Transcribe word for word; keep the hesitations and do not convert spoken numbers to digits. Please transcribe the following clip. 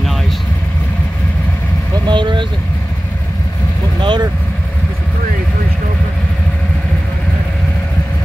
Nice. What motor is it? What motor? It's a three eighty-three stroker.